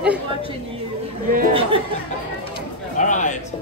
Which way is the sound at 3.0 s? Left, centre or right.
Left.